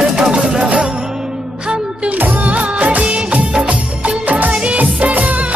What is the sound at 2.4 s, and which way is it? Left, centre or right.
Music of bollywood, right.